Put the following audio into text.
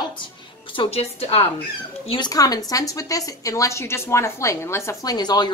So just use common sense with this unless you just want a fling, unless a fling is all you're